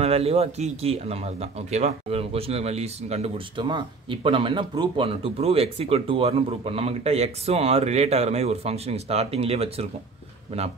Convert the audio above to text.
வேல்யூவா key key அந்த மாதிரி தான். ஓகேவா? இப்போ நம்ம கொஸ்டின் லீஸ்ட்னு கண்டுபிடிச்சிட்டோமா? இப்போ நம்ம என்ன ப்ரூவ் பண்ணணும்? To prove x equal 2 ஆர்னு prove பண்ணணும். நம்மகிட்ட எக்ஸும் ஆர் ரிலேட் ஆகிற மாதிரி ஒரு ஃபங்க்ஷன் ஸ்டார்டிங்லேயே வச்சிருக்கோம். இப்போ நான்